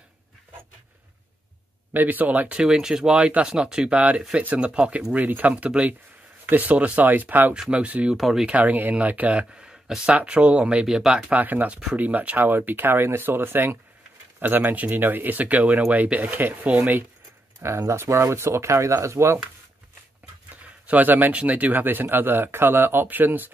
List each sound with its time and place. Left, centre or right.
2.0 s speech: right
2.5 s speech: centre
3.9 s speech: right
5.1 s speech: right
7.7 s speech: right
8.2 s speech: centre
8.5 s speech: right
11.0 s speech: centre
11.2 s speech: right
17.6 s speech: right
20.8 s speech: right